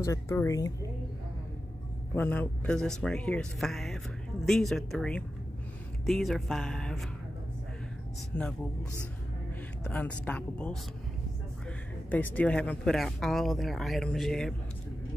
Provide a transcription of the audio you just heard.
Those are three. Well, no, because this right here is five. These are three. These are five. Snuggles. The Unstoppables. They still haven't put out all their items yet.